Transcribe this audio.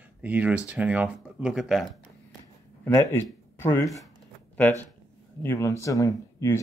The heater is turning off, but look at that. And that is proof that Nubilum ceiling use